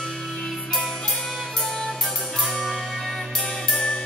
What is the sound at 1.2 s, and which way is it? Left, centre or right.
Music, left.